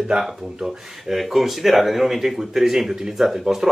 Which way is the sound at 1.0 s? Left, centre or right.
Centre.